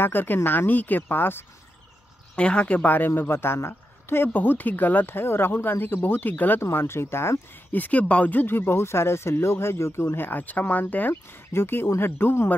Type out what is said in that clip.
करके नानी के पास यहाँ के बारे में बताना, तो ये बहुत ही गलत है और राहुल गांधी की बहुत ही गलत मानसिकता है। इसके बावजूद भी बहुत सारे ऐसे लोग हैं जो कि उन्हें अच्छा मानते हैं, जो कि उन्हें डूब।